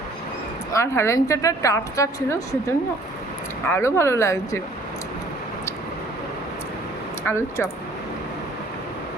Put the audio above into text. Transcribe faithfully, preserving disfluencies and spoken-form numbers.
আর হেলেঞ্চাটা টাটকা ছিল, সেজন্য আরও ভালো লাগছে। আলুর চপ।